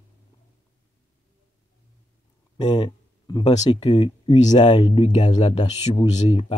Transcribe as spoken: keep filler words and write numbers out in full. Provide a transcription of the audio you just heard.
Men, m panse ke izaj de gaz la ta sipoze pa.